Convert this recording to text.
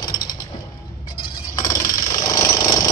(no speech)